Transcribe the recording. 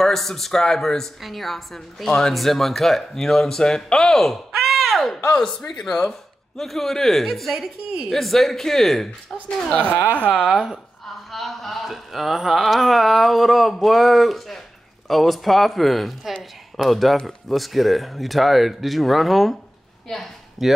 First subscribers. And you're awesome. Thank you. On Zim Uncut. You know what I'm saying? Oh! Oh! Oh, speaking of, look who it is. It's Zayda Kid. It's Zayda Kid. Oh, snap. Aha. Aha. What up, boy? Oh, what's poppin'? Good. Oh, definitely. Let's get it. You tired? Did you run home? Yeah. Yeah.